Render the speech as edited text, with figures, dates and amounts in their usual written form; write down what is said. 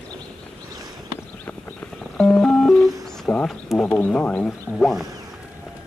Start level 9, 1.